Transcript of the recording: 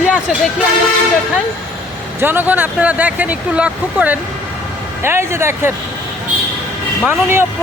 কি আছে দেখি, আমি একটু দেখাই। জনগণ আপনারা দেখেন, একটু লক্ষ্য করেন। এই যে দেখেন, মাননীয়।